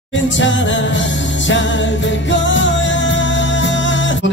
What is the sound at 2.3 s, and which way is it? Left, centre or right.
Music, left.